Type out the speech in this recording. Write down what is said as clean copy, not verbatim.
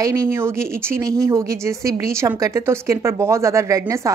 नहीं होगी, इची नहीं होगी। जैसे ब्लीच हम करते हैं तो स्किन पर बहुत ज़्यादा रेडनेस।